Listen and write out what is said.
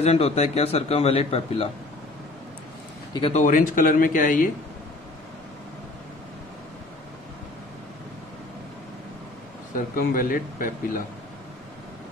Present होता है क्या, सर्कमवेलेट पेपिला। ठीक है, तो ऑरेंज कलर में क्या है ये, सर्कमवेलेट पेपिला।